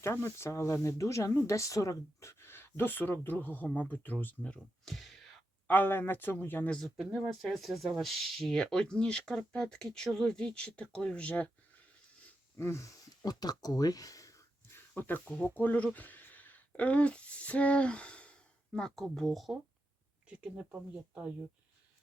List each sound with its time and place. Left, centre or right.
0.0 s speech: left
4.9 s a sound: centre
5.6 s speech: left
6.7 s speech: centre
12.5 s speech: left
13.2 s speech: left
14.7 s a sound: left
15.2 s speech: centre
20.2 s speech: centre